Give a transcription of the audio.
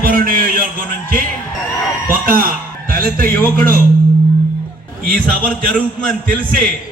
నియోజకవర్గం నుంచి ఒక దళిత యువకుడు ఈ సభ జరుగుతుందని తెలిసి.